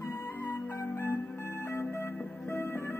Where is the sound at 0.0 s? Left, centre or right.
Left.